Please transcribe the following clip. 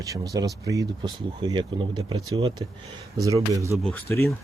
Зараз приїду, послухаю, як воно буде працювати. Зробив з обох сторін.